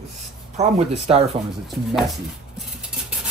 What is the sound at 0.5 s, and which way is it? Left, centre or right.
Speech, right.